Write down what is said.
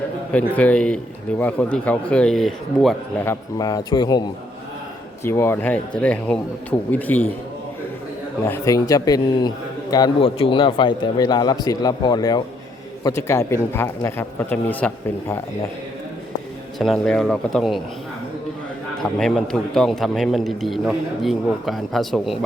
เพิ่นเคยหรือว่าคนที่เขาเคยบวชนะครับ มาช่วยห่ม จีวรให้จะได้ห่มถูกวิธี นะถึงจะเป็นการบวชจูงหน้าไฟ แต่เวลารับศีลรับพรแล้ว ก็จะกลายเป็นพระนะครับ ก็จะมีศักดิ์เป็นพระนะ ฉะนั้นแล้วเราก็ต้อง ทำให้มันถูกต้องทำให้มันดีๆเนาะยิ่งวงการพระสงฆ์